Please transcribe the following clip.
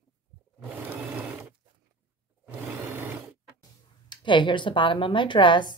Okay, here's the bottom of my dress.